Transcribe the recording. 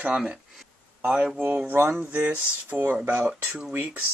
Comment. I will run this for about 2 weeks.